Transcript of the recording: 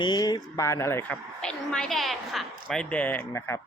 นี้บานอะไรครับ เป็นไม้แดงค่ะ ไม้แดงนะครับ